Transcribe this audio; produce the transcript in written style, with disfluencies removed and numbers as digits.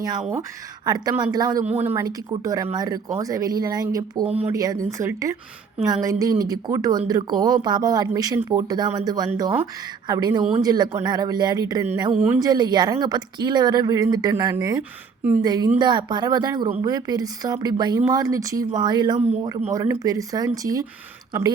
ஆகும். அடுத்த மந்த்லாம் வந்து 3 மணிக்கு கூட்டு வர மாதிரி இருக்கும். ஸோ வெளியிலலாம் எங்கேயும் போக முடியாதுன்னு சொல்லிட்டு நாங்கள் வந்து இன்றைக்கி கூட்டு வந்திருக்கோம். பாப்பாவை அட்மிஷன் போட்டு தான் வந்து வந்தோம். அப்படியே இந்த ஊஞ்சலில் கொஞ்ச நேரம் விளையாடிட்டு இருந்தேன். ஊஞ்சலில் இறங்க பார்த்து கீழே வேற விழுந்துட்டேன் நான். இந்த இந்த பறவை தான் எனக்கு ரொம்பவே பெருசாக அப்படி பயமாக இருந்துச்சு. வாயெல்லாம் மொற மொறன்னு பெருசாக இருந்துச்சு. அப்படியே.